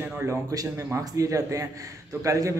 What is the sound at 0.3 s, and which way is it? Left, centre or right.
A man's voice, right.